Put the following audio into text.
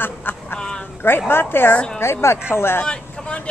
Great butt there. Great butt, Colette. Come on.